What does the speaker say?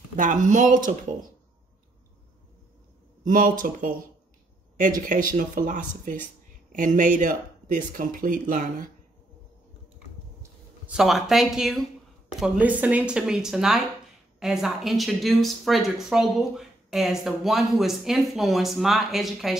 By multiple, multiple educational philosophies and made up this complete learner. So I thank you for listening to me tonight as I introduce Frederick Froebel as the one who has influenced my education.